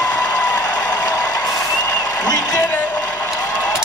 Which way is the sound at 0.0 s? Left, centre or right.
Left.